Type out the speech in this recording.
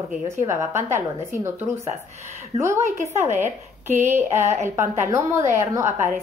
Porque ellos llevaban pantalones y no truzas. Luego hay que saber que el pantalón moderno aparece.